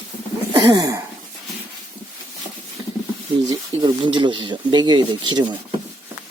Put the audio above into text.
이제 이걸 문질러 주죠. 먹여야 돼, 기름을.